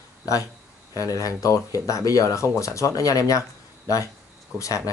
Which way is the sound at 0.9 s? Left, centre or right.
Left.